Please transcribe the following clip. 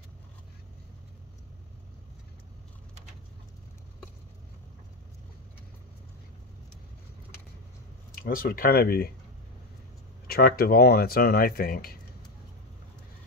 This would kind of be attractive all on its own, I think.